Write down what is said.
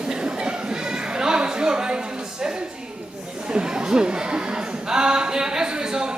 When I was your age in the 70s. Now, as a result of